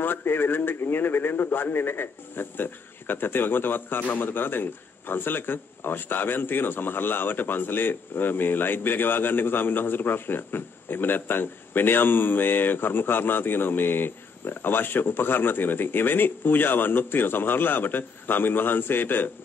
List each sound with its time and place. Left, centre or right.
0.0 s a man's voice: left